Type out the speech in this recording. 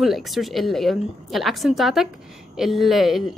ال accent بتاعتك.